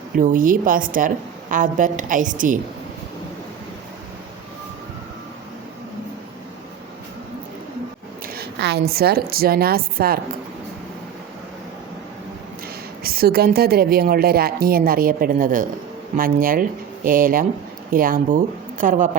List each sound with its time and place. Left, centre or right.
0.2 s a woman's voice: right
8.4 s a sound: right
8.9 s a woman's voice: right
13.0 s a woman's voice: right